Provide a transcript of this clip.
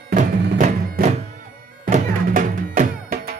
(no speech)